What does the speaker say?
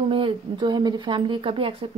में जो है मेरी फैमिली कभी एक्सेप्ट।